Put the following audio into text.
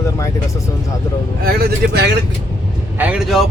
तर माहिती आहे कसं सण साजरा होतो. ह्याकडे जॉब.